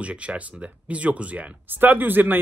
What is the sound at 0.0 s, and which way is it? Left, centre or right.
Speech, right.